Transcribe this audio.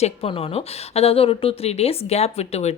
Check பண்ணணும். அதாவது ஒரு 2-3 டேஸ் கேப் விட்டு விட்டு.